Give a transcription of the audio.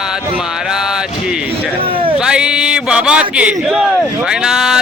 महाराज की जय, साई बाबा की, साईनाथ.